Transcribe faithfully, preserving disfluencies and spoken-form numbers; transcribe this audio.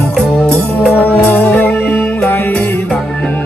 โขงไหลหลัง